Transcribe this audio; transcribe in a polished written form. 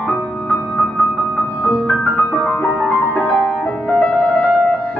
(no speech)